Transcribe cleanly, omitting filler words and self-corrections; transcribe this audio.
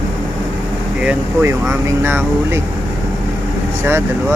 Ayan po yung aming nahuli. Isa, dalawa,